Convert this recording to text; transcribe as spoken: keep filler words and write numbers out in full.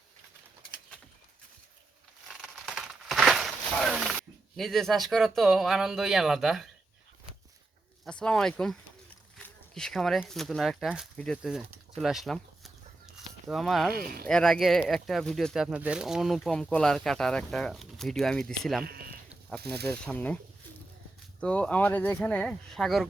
নিজে চাষ করা তো আনন্দই আলাদা। আসসালামু আলাইকুম, কৃষি খামারে নতুন আর একটা ভিডিওতে চলে আসলাম। তো আমার এর আগে একটা ভিডিওতে আপনাদের অনুপম কলার কাটার একটা ভিডিও আমি দিছিলাম আপনাদের সামনে। তো আমার এই যে এখানে সাগর।